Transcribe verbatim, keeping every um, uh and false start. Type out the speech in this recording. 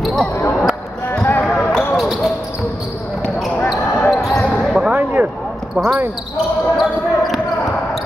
Behind you. Behind.